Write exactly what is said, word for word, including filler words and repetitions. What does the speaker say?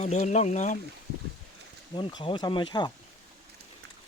เดินล่องน้ำ บนเขาธรรมชาติ